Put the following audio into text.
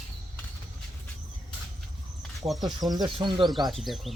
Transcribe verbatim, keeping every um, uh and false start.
কত সুন্দর সুন্দর গাছ দেখুন।